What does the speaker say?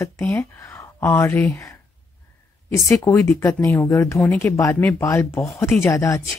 सकते हैं और इससे कोई दिक्कत नहीं होगी। और धोने के बाद में बाल बहुत ही ज़्यादा अच्छे।